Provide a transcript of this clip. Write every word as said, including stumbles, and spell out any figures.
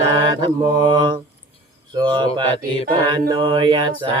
ธัมโม สุปฏิปันโนยัสสะ